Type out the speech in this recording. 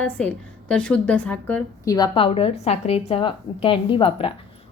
असेल तर शुद्ध साखर किंवा पावडर साखरेचा कँडी वापरा.